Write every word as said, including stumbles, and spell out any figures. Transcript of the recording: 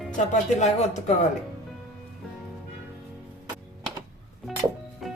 చపాతీలాగా ఒత్తుకోవాలి.